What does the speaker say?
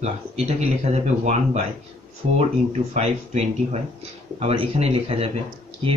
Plus এটাকে লেখা যাবে 1 by 4 into 5 20 হয়। আবার এখানে লেখা যাবে কে।